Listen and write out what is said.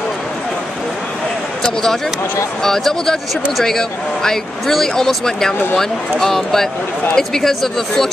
Double Dodger. Double Dodger, triple Drago. I really almost went down to one, but it's because of the